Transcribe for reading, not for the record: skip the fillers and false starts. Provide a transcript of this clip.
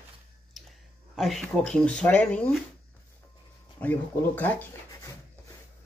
Aí ficou aqui um sorelinho. Aí eu vou colocar aqui.